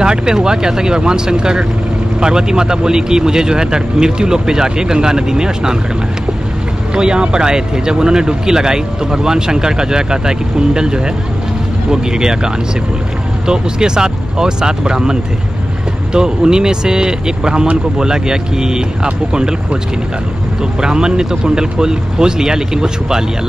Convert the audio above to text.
घाट पे हुआ क्या था कि भगवान शंकर, पार्वती माता बोली कि मुझे जो है मृत्यु लोक पे जाके गंगा नदी में स्नान करना है। तो यहाँ पर आए थे। जब उन्होंने डुबकी लगाई तो भगवान शंकर का जो है कहता है कि कुंडल जो है वो गिर गया कान से बोल के। तो उसके साथ और 7 ब्राह्मण थे, तो उन्हीं में से एक ब्राह्मण को बोला गया कि आप वो कुंडल खोज के निकालो। तो ब्राह्मण ने तो कुंडल खोज लिया, लेकिन वो छुपा लिया।